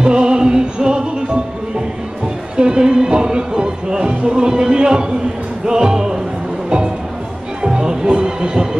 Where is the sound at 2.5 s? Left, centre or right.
Right.